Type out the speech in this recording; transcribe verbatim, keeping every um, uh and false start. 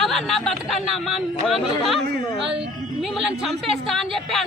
అవన్నా బతకన్నా మా మా మీద ఆ, మిమ్మల్ని చంపేస్తా అని చెప్పి.